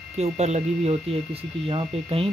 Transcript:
के ऊपर लगी हुई होती है, किसी की यहाँ पे कहीं।